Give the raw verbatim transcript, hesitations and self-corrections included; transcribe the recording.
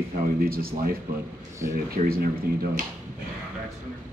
How he leads his life, but it carries in everything he does. Back center.